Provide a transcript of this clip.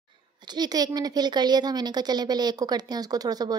अच्छा जी, तो एक मैंने फिल कर लिया था, मैंने कहा चलें पहले एक को करते हैं, उसको थोड़ा सा बहुत।